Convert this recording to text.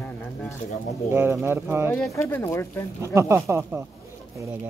At least I got my boy. Got a Metapod. Oh yeah, it could have been the worst, Ben. Look at that guy.